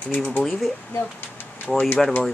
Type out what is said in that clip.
Can you even believe it? No. Well, you better believe it.